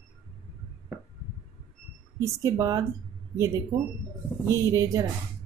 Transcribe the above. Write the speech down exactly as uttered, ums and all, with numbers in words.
इसके बाद ये देखो, ये इरेजर है।